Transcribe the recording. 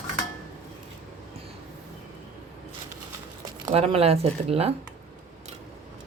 வரமிளகா சேர்த்துக்கலாம்.